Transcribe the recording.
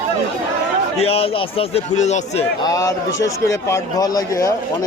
পেঁয়াজ আস্তে আস্তে ফুলে যাচ্ছে, আর বিশেষ করে পাট ধোয়া লাগে অনেক।